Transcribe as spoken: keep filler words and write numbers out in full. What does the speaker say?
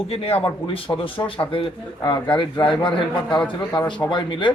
নিয়ে আমার পুলিশ সদস্য, সাথে গাড়ির ড্রাইভার, হেল্পার তারা ছিল, তারা সবাই মিলে।